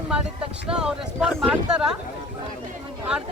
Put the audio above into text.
ಮಾಡಿದ ತಕ್ಷಣ ಅವ್ರು ರೆಸ್ಪಾಂಡ್ ಮಾಡ್ತಾರಾ?